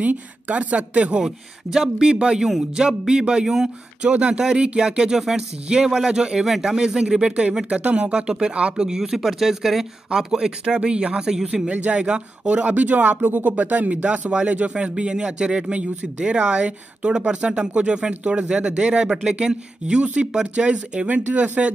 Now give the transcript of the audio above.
कर सकते हो। जब भी बायूं 14 तारीख या के जो फ्रेंड्स ये वाला जो event amazing rebate का इवेंट खत्म होगा तो फिर आप लोग यूसी परचेज करें, आपको एक्स्ट्रा भी यहाँ से यूसी मिल जाएगा। और अभी जो आप लोगों को पता है मिदास वाले जो फ्रेंड्स भी यानी अच्छे रेट में यूसी दे रहा है, थोड़ा परसेंट हमको जो फ्रेंड्स थोड़ा ज्यादा दे रहा है, बट लेकिन UC purchase event से।